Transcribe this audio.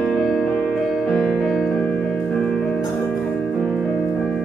(no speech)